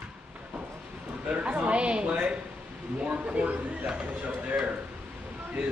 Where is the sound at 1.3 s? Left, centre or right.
Right.